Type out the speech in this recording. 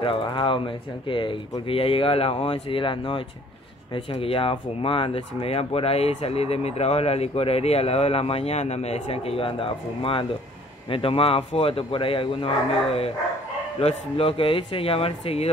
Trabajado, me decían que, porque ya llegaba a las 11 de la noche, me decían que ya estaba fumando. Si me veían por ahí salir de mi trabajo en la licorería a las 2 de la mañana, me decían que yo andaba fumando. Me tomaban fotos por ahí algunos amigos de los que dicen llamar seguidores.